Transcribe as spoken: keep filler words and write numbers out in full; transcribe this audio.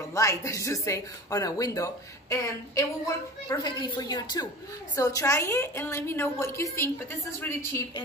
Light, I should say, on a window, and it will work perfectly for you too. So try it and let me know what you think. But this is really cheap and